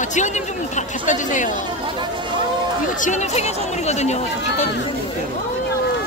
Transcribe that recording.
지연님 좀 갖다 주세요. 이거 지연님 생일 선물이거든요. 좀 갖다 주세요.